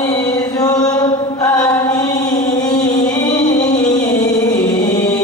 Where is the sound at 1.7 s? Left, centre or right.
Centre.